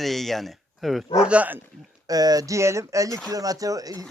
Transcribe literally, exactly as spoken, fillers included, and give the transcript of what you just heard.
Yani. Evet. Burada e, diyelim elli kilometre.